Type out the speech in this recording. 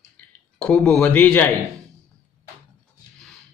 ખૂબ વધી જાય.